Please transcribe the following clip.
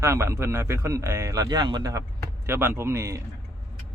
ทางบ้านเพิ่นนะเป็นคนลาดยางหมดนะครับแถวบ้านผมนี่